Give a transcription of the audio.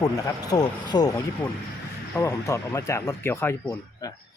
ปุ่นนะครับ โซ่ของญี่ปุ่น เพราะว่าผมถอดออกมาจากรถเกี่ยวข้าวญี่ปุ่น